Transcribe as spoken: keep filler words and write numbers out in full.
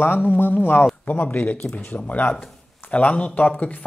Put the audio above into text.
Lá no manual. Vamos abrir ele aqui para a gente dar uma olhada? É lá no tópico que